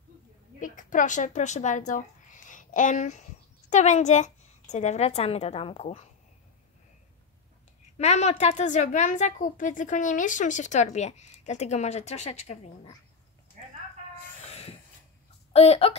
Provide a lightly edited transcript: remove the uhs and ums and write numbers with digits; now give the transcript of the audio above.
Pik, proszę, proszę bardzo. To będzie tyle. Wracamy do domku. Mamo, tato, zrobiłam zakupy, tylko nie mieszczą się w torbie. Dlatego może troszeczkę wyjmę.